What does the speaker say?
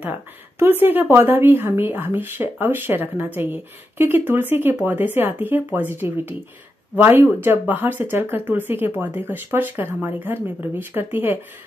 था। तुलसी का पौधा भी हमें हमेशा अवश्य रखना चाहिए, क्योंकि तुलसी के पौधे से आती है पॉजिटिविटी। वायु जब बाहर से चलकर तुलसी के पौधे को स्पर्श कर हमारे घर में प्रवेश करती है।